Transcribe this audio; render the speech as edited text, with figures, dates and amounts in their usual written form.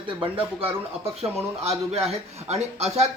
ते बंड पुकारून अपक्ष म्हणून आज उभे आहेत आणि अशाच.